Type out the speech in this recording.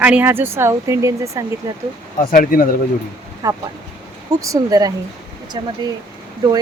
आणि हा जो साऊथ इंडियनचा सांगितला तो? हा 3500 रुपये जोडी. हा पण खूप सुंदर आहे. त्याच्यामध्ये डोळे.